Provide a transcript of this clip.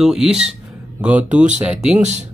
Do is go to settings.